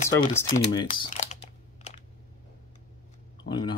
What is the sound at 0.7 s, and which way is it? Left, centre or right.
Speech, centre.